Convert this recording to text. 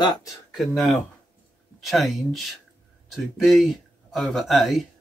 That can now change to B over A.